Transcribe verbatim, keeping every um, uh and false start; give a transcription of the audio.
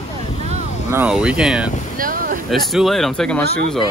No. No, we can't. No. It's too late. I'm taking my shoes off.